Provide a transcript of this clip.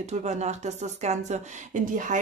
Drüber nach, dass das Ganze in die